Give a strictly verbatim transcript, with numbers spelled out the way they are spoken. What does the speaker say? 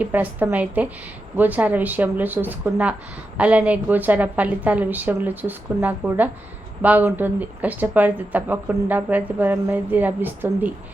ప్రస్తుతం అయితే గోచార విషయంలో చూసుకున్నా, అలానే గోచార ఫలితాల విషయంలో చూసుకున్నా కూడా బాగుంటుంది. కష్టపడితే తప్పకుండా ప్రతిఫలం అనేది లభిస్తుంది.